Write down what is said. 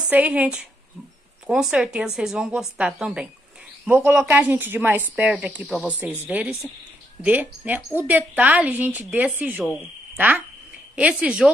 Sei, gente, com certeza vocês vão gostar também. Vou colocar, gente, de mais perto aqui pra vocês verem, ver, né, o detalhe, gente, desse jogo, tá? Esse jogo.